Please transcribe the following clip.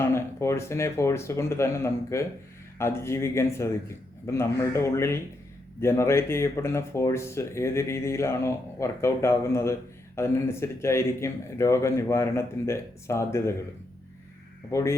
ഫോഴ്സിനെ ഫോഴ്സ് കൊണ്ട് തന്നെ നമുക്ക് അതിജീവിക്കാൻ സാധിക്കും. അപ്പം നമ്മളുടെ ഉള്ളിൽ ജനറേറ്റ് ചെയ്യപ്പെടുന്ന ഫോഴ്സ് ഏത് രീതിയിലാണോ വർക്കൗട്ട് ആകുന്നത്, അതിനനുസരിച്ചായിരിക്കും രോഗനിവാരണത്തിൻ്റെ സാധ്യതകൾ. അപ്പോൾ ഈ